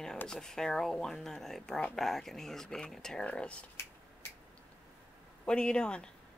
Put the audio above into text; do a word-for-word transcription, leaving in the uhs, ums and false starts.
Is a feral one that I brought back, and he's being a terrorist. What are you doing?